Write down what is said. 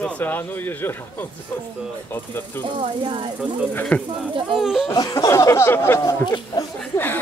Oceanu i jeziora. Prosto od Neptuna. Prosto od Neptuna.